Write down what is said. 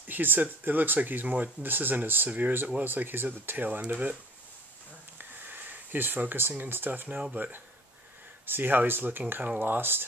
He said it looks like he's more, this isn't as severe as it was, like he's at the tail end of it. He's focusing and stuff now, but see how he's looking kind of lost?